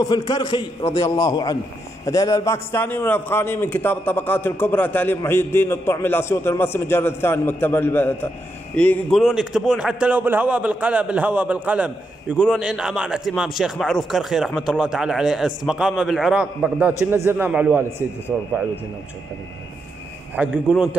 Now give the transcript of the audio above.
الكرخي رضي الله عنه. هذول الباكستاني والأفغاني من كتاب الطبقات الكبرى تأليف محي الدين الطعمي الأسيوطي المصري، مجلد الثاني، مكتبة. يقولون يكتبون حتى لو بالهواء بالقلم، بالهواء بالقلم، يقولون إن أمانة إمام شيخ معروف كرخي رحمة الله تعالى عليه مقامه بالعراق بغداد، كنا زرناه مع الوالد سيدي رفع وجهنا حق يقولون.